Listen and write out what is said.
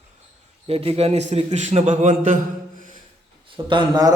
या ठिकाणी श्रीकृष्ण भगवंत स्वतः नारा.